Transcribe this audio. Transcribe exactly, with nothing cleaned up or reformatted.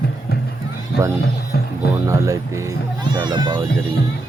Bun Bonalu అయితే చాలా బాగా జరిగింది.